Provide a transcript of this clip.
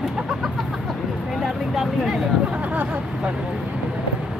Main darling-darling aja gua.